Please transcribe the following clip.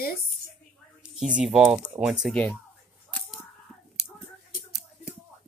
He's evolved once again.